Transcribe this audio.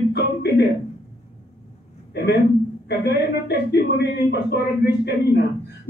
Confidence. Amen? Kagaya ng testimony ni Pastora Grace kanina,